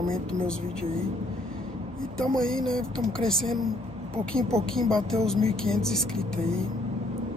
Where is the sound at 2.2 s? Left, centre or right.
Centre.